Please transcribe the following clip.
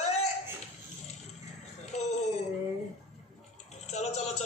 चलो चलो।